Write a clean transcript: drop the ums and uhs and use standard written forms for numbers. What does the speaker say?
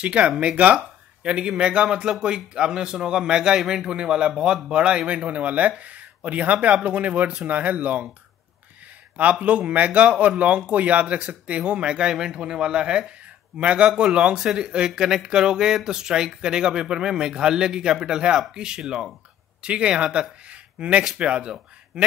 ठीक है, मेगा यानी कि मेगा मतलब कोई आपने सुना होगा मेगा इवेंट होने वाला है, बहुत बड़ा इवेंट होने वाला है। और यहाँ पे आप लोगों ने वर्ड सुना है लॉन्ग। आप लोग मेगा और लॉन्ग को याद रख सकते हो, मेगा इवेंट होने वाला है। मेगा को लॉन्ग से कनेक्ट करोगे तो स्ट्राइक करेगा पेपर में। मेघालय की कैपिटल है आपकी शिलोंग। ठीक है, यहां तक। नेक्स्ट पे आ जाओ।